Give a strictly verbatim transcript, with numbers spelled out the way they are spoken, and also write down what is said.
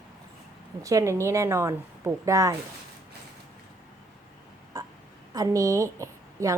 อย่างเช่นอันนี้แน่นอนปลูกได้ อันนี้ยัง